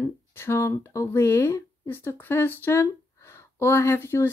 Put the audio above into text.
Turned away is the question, or have you